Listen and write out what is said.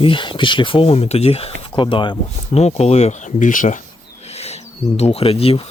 І підшліфовуємо, і тоді вкладаємо. Ну, коли більше двох рядів.